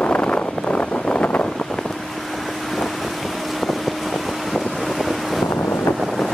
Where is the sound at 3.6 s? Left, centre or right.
Centre.